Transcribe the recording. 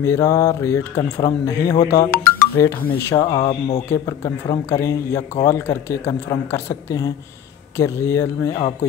मेरा rate confirm नहीं होता। रेट हमेशा आप मौके पर कंफर्म करें या कॉल करके कंफर्म कर सकते हैं कि रियल में आपको।